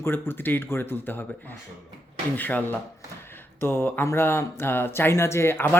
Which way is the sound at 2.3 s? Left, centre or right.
Left.